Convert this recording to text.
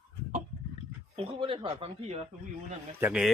ผมคือว่าได้ถอดฟังพี่วะคือพี่รู้นั่นไหม จากเอ